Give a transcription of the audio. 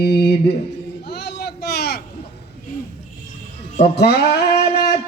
وقال.